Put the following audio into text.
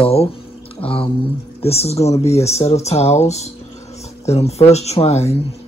So this is going to be a set of tiles that I'm first trying.